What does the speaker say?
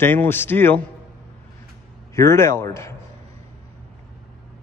Stainless steel here at Allard.